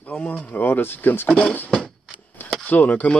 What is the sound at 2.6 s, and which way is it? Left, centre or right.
Speech, left.